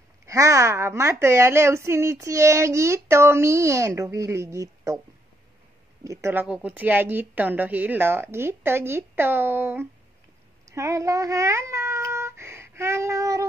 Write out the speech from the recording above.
Ha, mato yale usinitie jito mie, ndo hili jito. Jito la kukutia jito ndo hilo. Jito, jito. Halo, halo. Halo.